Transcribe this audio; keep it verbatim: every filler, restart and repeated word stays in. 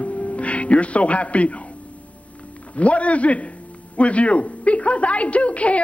You're so happy. What is it with you? Because I do care.